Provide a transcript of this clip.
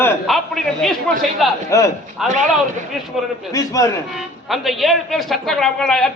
அப்படின்னு பீஷ்மர் செய்தார். அதனால அவருக்கு பீஷ்மர்னு பேர். பீஷ்மர்னு. அந்த 7 பேர் சத்த கிராமங்கள்.